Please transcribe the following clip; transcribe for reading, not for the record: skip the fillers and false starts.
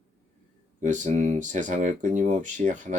그것은 세상을 끊임없이